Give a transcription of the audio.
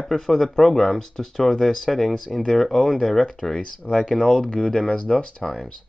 I prefer the programs to store their settings in their own directories, like in old good MSDOS times.